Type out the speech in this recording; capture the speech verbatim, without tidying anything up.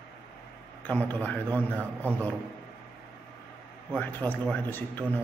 كما تلاحظون، انظروا، واحد فاصل واحد وستون.